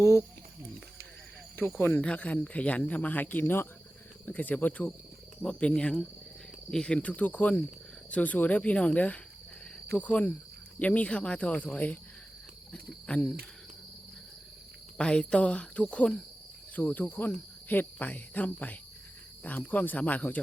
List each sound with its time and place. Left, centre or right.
0.0 s speech: left
2.0 s cricket: left
4.3 s cricket: left
5.4 s speech: centre
6.7 s cricket: centre
14.9 s cricket: centre